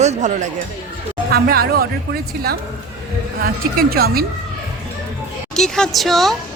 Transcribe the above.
ভালো লাগে। আমরা আরও অর্ডার করেছিলাম চিকেন চাউমিন। কি খাচ্ছ?